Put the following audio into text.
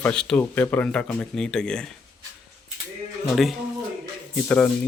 First paper ಅಂಟಾಕೊಂಬೇಕು ನೀಟಾಗಿ. ನೋಡಿ, ಈ ಥರ.